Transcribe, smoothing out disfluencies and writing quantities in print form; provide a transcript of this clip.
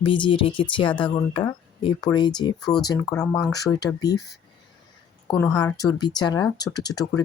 ভিজিয়ে রেখেছি আধা ঘন্টা। এরপরে এই যে ফ্রোজেন করা মাংস, এটা বিফ, কোনো হাড় চর্বি ছাড়া ছোট ছোট করে।